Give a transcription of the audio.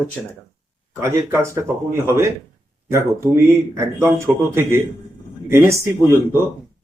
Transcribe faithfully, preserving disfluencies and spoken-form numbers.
হচ্ছে না কেন? কাজের কাজটা তখনই হবে, দেখো তুমি একদম ছোট থেকে এমএসসি পর্যন্ত।